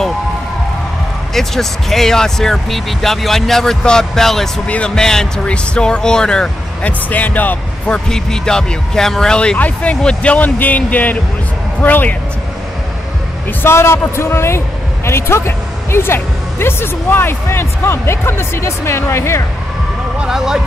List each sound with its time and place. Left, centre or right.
1.3 s speech: centre
7.1 s speech: left
13.6 s speech: left
20.2 s speech: centre